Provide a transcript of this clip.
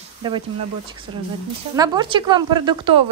Давайте мы наборчик сразу отнесем. Наборчик вам продуктовый.